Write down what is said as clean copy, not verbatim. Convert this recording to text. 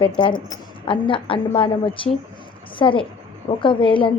పెట్టారు అన్న అనుమానం వచ్చి, సరే ఒకవేళ.